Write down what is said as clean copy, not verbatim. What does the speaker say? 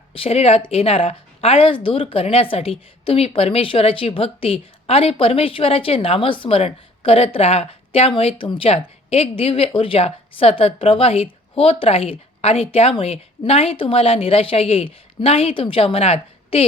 शरीरात येणारा आळस दूर करण्यासाठी तुम्ही परमेश्वराची भक्ती आणि परमेश्वराचे नामस्मरण करत राहा. त्यामुळे तुमच्यात एक दिव्य ऊर्जा सतत प्रवाहित होत राहील आणि त्यामुळे नाही तुम्हाला निराशा येईल, नाही तुमच्या मनात ते.